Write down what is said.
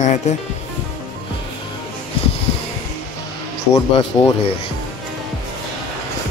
आए थे। 4x4 है।